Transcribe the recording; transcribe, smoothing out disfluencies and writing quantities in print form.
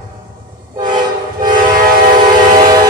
(no speech)